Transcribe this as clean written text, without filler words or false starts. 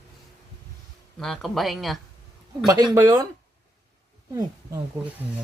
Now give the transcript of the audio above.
Nakakabahing ah. Bahing ba yun? Ang kulit niya.